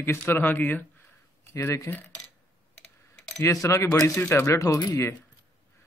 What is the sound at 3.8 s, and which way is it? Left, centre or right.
Speech, left.